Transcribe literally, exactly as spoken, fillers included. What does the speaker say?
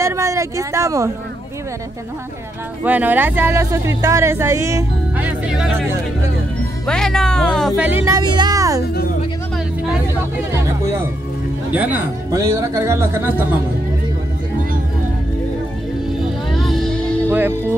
Madre, aquí estamos. Víveres que nos han regalado. Bueno, gracias a los suscriptores ahí. Bueno, feliz Navidad. Ten cuidado. Diana, ¿puede ayudar a cargar las canastas, mamá? Pues,